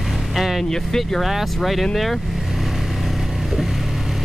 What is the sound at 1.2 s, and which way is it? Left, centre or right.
Speech, centre.